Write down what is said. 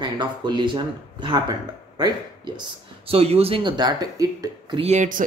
Kind of collision happened, right? Yes. So using that, it creates